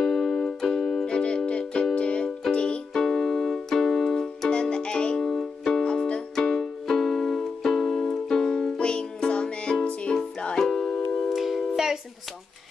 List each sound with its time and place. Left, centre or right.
0.0 s music: centre
1.0 s music: left
2.9 s keyboard: centre
5.2 s music: centre
5.9 s music: left
6.4 s music: centre
10.6 s music: centre
11.3 s music: centre